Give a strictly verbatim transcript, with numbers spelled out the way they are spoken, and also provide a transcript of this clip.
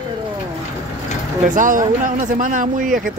Pesado, una, una semana muy ajetreada.